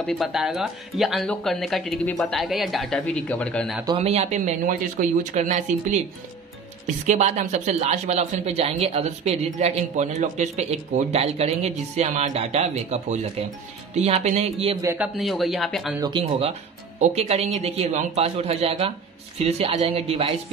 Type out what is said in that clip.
भी बताएगा या अनलॉक करने का ट्रिक भी बताएगा या डाटा भी रिकवर करना है। तो हमें यहाँ पे मैनुअल टेस्ट को यूज करना है सिंपली। इसके बाद हम सबसे लास्ट वाला ऑप्शन पे जाएंगे, अदर्स पे read write important lock test पे एक कोड डायल करेंगे जिससे हमारा data wake up हो सके। तो यहाँ पे नहीं, ये वेकअप नहीं होगा, यहाँ पे अनलॉकिंग होगा। ओके करेंगे, देखिए रॉन्ग पासवर्ड हट जाएगा। फिर से आ जाएंगे डिवाइस पे।